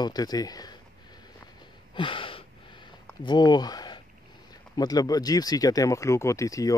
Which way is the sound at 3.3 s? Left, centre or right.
Centre.